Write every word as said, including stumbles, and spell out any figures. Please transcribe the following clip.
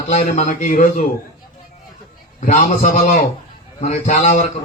అట్లానే మనకి ఈరోజు గ్రామ సభలో మనకి చాలా వరకు.